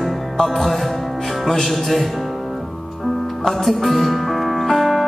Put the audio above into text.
Après me jeter à tes pieds.